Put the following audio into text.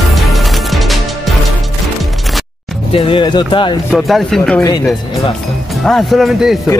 Total. Total 120. E basta. Ah, solamente eso.